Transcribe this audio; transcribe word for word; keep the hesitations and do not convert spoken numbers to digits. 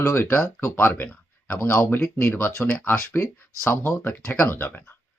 এটা কেউ পারবে না এবং আওয়ামী লীগ নির্বাচনে আসবে, সামহাও তাকে ঠেকানো যাবে না।